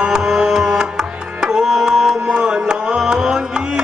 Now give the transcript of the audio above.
कोमलांगी.